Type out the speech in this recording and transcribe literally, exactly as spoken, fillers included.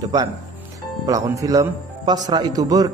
Depan. Pelakon filem Pasrah itu ber.